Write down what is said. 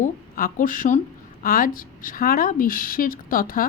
আকর্ষণ আজ সারা বিশ্বের তথা।